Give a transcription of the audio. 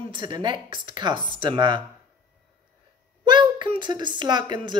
To the next customer. Welcome to the Slug and